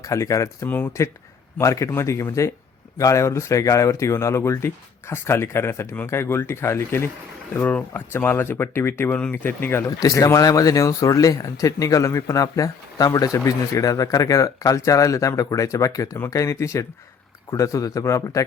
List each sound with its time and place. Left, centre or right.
0.0 s speech: left
7.6 s speech: left
10.0 s speech: left